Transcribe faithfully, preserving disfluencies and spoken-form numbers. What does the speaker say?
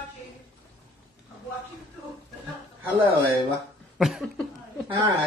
Hello, Ava. Hi.